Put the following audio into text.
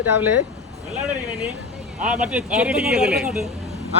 രാവിലെ. ആ മറ്റേ ചെറിയ ടിക്കറ്റല്ലേ?